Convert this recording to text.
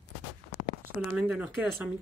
Solamente nos queda esa